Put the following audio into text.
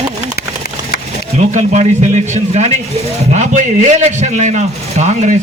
Local bodies elections కానీ రాబోయే ఏ ఎలక్షన్లైనా కాంగ్రెస్.